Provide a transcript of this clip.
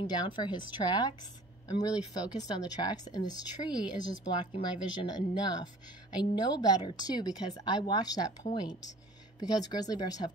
Down for his tracks. I'm really focused on the tracks, and this tree is just blocking my vision enough. I know better too because I watch that point because grizzly bears have